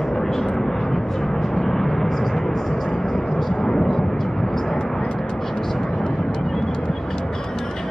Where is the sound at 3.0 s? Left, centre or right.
Left.